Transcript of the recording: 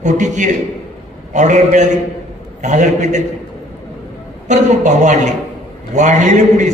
कोटीची ऑर्डर मिळाली 10,000 क्विंटलची, परत मग भाव वाढले. वाढलेले कुणी?